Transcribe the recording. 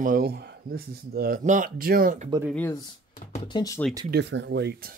This is not junk, but it is potentially two different weights.